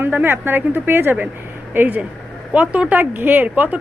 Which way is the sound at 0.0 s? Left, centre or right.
Right.